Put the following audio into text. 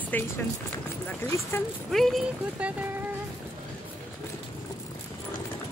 Station. Luckily, still really good weather.